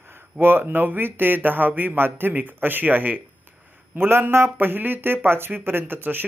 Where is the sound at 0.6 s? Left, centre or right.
Right.